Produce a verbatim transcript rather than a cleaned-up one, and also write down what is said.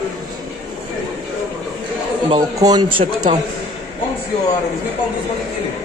Балкончик там.